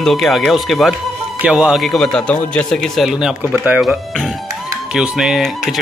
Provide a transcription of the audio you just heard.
धो के आ गया। उसके बाद क्या हुआ आगे का बताता हूँ। जैसे कि सैलू ने आपको बताया होगा कि उसने खिचड़ी।